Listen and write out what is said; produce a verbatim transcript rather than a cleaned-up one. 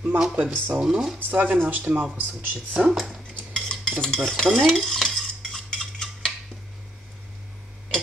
Малко е безсолно. Слагаме още малко солчица. Разбъркваме.